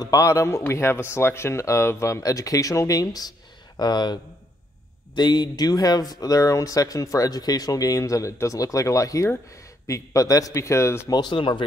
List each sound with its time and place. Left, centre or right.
0.0 s speech: left
11.1 s speech: left